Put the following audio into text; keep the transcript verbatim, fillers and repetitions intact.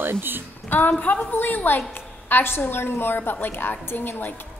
Um, probably like actually learning more about like acting and like